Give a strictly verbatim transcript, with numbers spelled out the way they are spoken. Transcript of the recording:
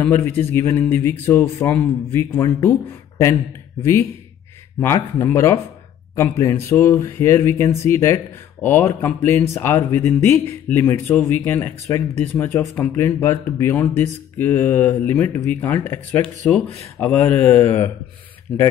Number which is given in the week. So from week one to ten we mark number of complaints. So here we can see that all complaints are within the limit. So we can expect this much of complaint, but beyond this uh, limit we can't expect. So our uh, data.